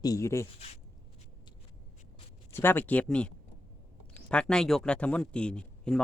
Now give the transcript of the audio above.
ตรีอยู่เด้ สิพาไปเก็บนี่ ผักนายกรัฐมนตรีนี่ เห็นบ่